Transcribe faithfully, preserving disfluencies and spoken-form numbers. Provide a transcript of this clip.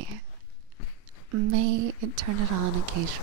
May turn it on occasionally.